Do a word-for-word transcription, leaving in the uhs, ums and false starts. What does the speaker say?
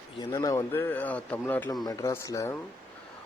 என்னென்னா வந்து தமிழ்நாட்டில் மெட்ராஸில்.